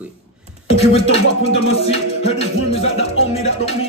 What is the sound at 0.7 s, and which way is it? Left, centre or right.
Speech, centre.